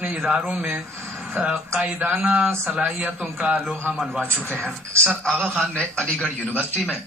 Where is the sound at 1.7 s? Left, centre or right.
Right.